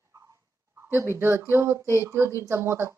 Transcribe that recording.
त्यो भिडियो त्यो दिन चाहिँ म त।